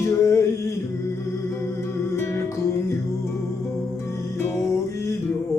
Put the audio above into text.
죄인을 긍휼히 여기며.